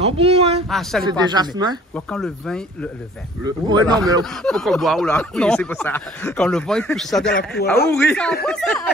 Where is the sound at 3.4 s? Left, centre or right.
Centre.